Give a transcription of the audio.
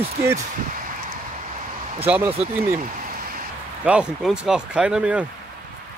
Nicht geht. Dann schauen wir, dass wir die nehmen. Rauchen. Bei uns raucht keiner mehr.